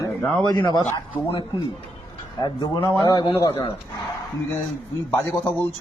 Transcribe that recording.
ড্রামাবাজি না বাস। দেবো না এক্ষুনি। এক দেবো না মানে? বন্ধ করো ক্যামেরা। তুমি বাজে কথা বলছো।